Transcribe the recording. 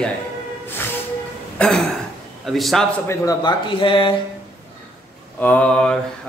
है। अभी साफ सफाई थोड़ा बाकी है और।